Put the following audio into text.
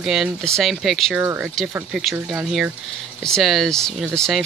Again, the same picture, a different picture down here. It says, you know, the same.